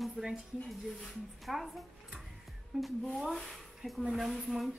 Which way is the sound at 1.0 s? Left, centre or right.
Centre.